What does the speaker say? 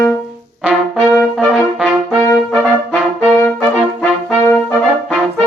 (no speech)